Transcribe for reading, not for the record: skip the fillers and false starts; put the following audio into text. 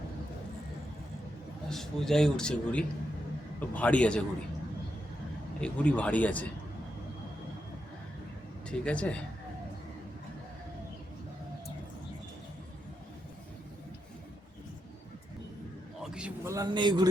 সোজাই উঠছে ঘুড়ি, ভারী আছে ঘুড়ি, এই ঘুড়ি ভারী আছে, ঠিক আছে। কিছু বলার নেই ঘুড়ি।